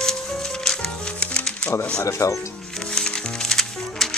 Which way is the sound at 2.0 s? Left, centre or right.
Left.